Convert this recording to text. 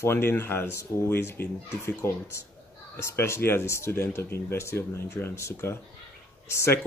Funding has always been difficult, especially as a student of the University of Nigeria, Nsukka.